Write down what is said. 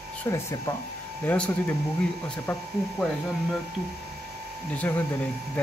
Ce ne sait pas. Les gens sont en train de mourir. On ne sait pas pourquoi les gens meurent tout. Les gens rentrent dans